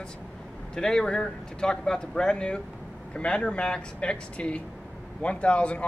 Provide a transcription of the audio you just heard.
Today we're here to talk about the brand new Commander Max XT 1000